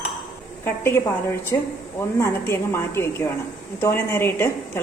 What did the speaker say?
കട്ടിക്ക് പാലൊഴിച്ച് ഒന്ന് അനത്തി അങ്ങ് മാറ്റി വയ്ക്കുകയാണ്. തോനെ നേരെ ഇട്ട്.